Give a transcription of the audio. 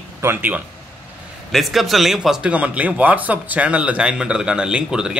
21. டிஸ்கிரிப்ஷன்லையும் first கமெண்ட்லையும் WhatsApp சேனலில் join பண்ணுறதுக்கான link கொடுத்துருக்கேன்.